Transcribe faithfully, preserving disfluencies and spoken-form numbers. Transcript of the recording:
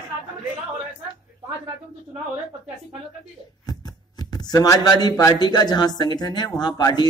राज्यों में चुनाव हो रहे हैं सर, पांच राज्यों में जो चुनाव हो रहे हैं, प्रत्याशी फाइनल कर दिए गए। समाजवादी पार्टी का जहां संगठन है वहां पार्टी।